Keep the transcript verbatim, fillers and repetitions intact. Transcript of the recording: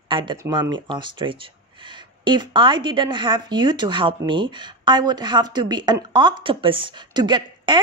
Added Mommy Ostrich. If I didn't have you to help me, I would have to be an octopus to get.